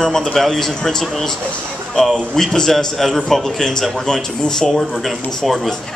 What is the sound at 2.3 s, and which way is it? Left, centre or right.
A man's voice, centre.